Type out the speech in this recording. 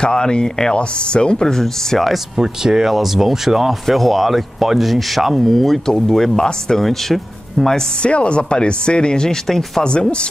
Elas são prejudiciais porque elas vão te dar uma ferroada que pode inchar muito ou doer bastante. Mas se elas aparecerem, a gente tem que fazer um